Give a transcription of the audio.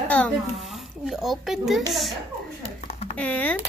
You open this and.